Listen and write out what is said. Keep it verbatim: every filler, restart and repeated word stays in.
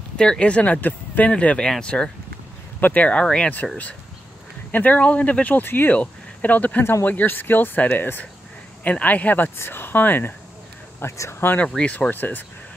There isn't a definitive answer, but there are answers. And they're all individual to you. It all depends on what your skill set is. And I have a ton, a ton of resources.